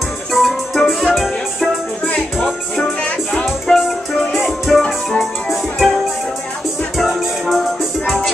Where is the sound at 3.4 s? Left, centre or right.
Centre.